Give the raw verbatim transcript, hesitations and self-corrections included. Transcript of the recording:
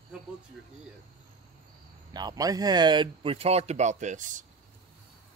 How about your head? Not my head. We've talked about this.